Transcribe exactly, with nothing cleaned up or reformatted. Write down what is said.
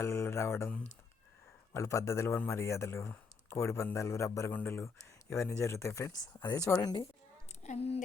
రావడం, వాళ్ళ పద్ధతులు, వాళ్ళ మర్యాదలు, కోడి పందాలు, రబ్బర్ గుండులు ఇవన్నీ జరుగుతాయి ఫ్రెండ్స్. అదే చూడండి. అండ్.